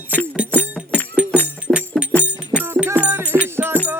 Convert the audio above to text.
দুঃখের সাগর।